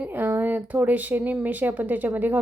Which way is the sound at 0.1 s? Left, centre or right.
Right.